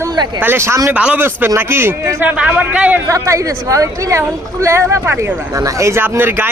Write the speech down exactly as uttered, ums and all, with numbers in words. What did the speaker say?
তাহলে সামনে ভালো বেচবেন নাকি? আমার গায়ের যাতাই বেশি, আমি কিনে এখন তুলে না পারিও না। না না, এই যে আপনার গায়ে।